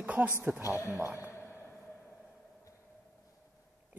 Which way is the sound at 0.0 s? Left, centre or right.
Right.